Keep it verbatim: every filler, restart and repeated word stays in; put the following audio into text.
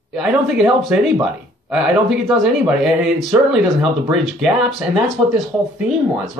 I don't think it helps anybody. I don't think it does anybody. And it certainly doesn't help to bridge gaps. And that's what this whole theme was.